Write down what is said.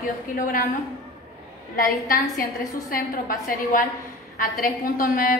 Kilogramos. La distancia entre sus centros va a ser igual a 3.9.